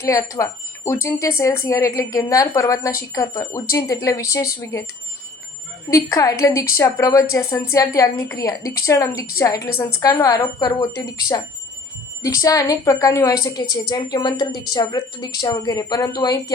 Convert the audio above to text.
એટલે અથવા. ઉજ્જિત્ય શૈલ શિખરે એટલે ગિરનાર પર્વતના શિખર પર. ઉજ્જિત એટલે વિશેષ વિગત. દીક્ષા એટલે દીક્ષા, પ્રવ્રજ્યા, સંસાર ત્યાગની ક્રિયા. દીક્ષણમ દીક્ષા એટલે સંસ્કારનો આરોપ કરવો તે દીક્ષા. દીક્ષા અનેક પ્રકારની હોઈ શકે છે, જેમ કે મંત્ર દીક્ષા, વ્રત દીક્ષા વગેરે. પરંતુ અહીં.